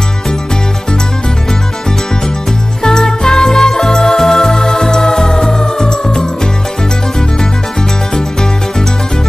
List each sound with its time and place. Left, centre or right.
2.8 s music: left
8.1 s music: left